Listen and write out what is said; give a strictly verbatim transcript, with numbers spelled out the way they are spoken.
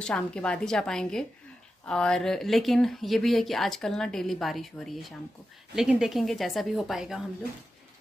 शाम के बाद ही जा पाएंगे। और लेकिन ये भी है कि आजकल ना डेली बारिश हो रही है शाम को, लेकिन देखेंगे जैसा भी हो पाएगा हम लोग।